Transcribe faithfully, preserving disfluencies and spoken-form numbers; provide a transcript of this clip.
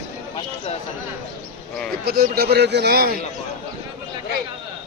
ಇಪ್ಪತ್ತೈದು ಡಬಲ್ ಹೇಳ್ತೀನ.